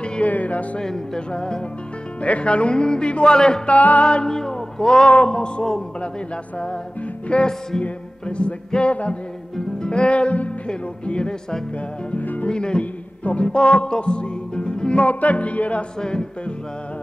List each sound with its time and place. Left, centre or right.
0.2 s music: left
0.7 s music: centre
1.3 s a man's voice: left
3.6 s music: left
4.3 s a man's voice: centre
5.0 s a man's voice: left
7.2 s a man's voice: centre
7.8 s music: left
9.8 s a man's voice: left
12.1 s music: left
12.4 s a man's voice: left
13.2 s music: left
15.0 s music: left
16.0 s a man's voice: left